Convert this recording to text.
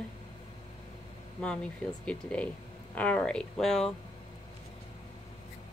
Mommy feels good today. All right, well,